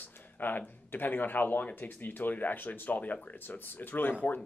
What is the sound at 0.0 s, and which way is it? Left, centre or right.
Speech, left.